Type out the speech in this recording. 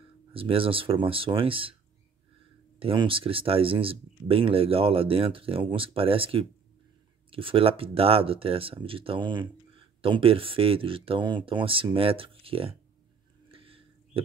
As mesmas formações. Tem uns cristalzinhos bem legal lá dentro. Tem alguns que parece que foi lapidado até, sabe? De tão, tão perfeito, de tão, tão assimétrico que é.